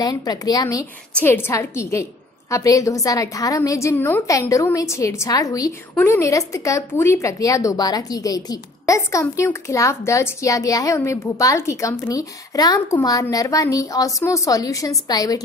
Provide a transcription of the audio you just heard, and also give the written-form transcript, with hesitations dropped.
प्रक्रिया में छेड़छाड़ की गई। अप्रैल 2018 में जिन 9 टेंडरों में छेड़छाड़ हुई, उन्हें निरस्त कर पूरी प्रक्रिया दोबारा की गई थी। 10 कंपनियों के खिलाफ दर्ज किया गया है। उनमें भोपाल की company Ram Kumar Narwani Osmo solutions private।